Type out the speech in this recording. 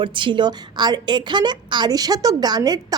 করছিল। আর এখানে আরিশা তো গানের।